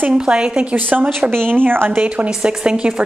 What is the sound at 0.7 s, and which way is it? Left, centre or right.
Speech, right.